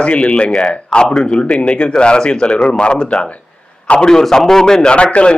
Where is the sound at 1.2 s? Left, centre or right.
Left.